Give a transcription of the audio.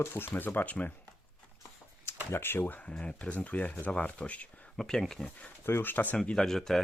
Otwórzmy, zobaczmy, jak się prezentuje zawartość. No pięknie. To już czasem widać, że te